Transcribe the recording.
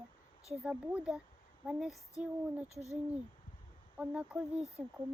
Чи забуде мене в стілу на чужині, однаковісінько.